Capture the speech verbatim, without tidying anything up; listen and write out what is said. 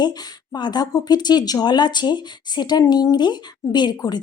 বাঁধাকপির যে জল আছে সেটা নিংড়ে বের করে।